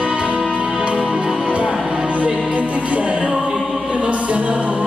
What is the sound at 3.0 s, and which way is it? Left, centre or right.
Music, right.